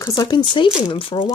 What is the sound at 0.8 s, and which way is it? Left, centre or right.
Speech, left.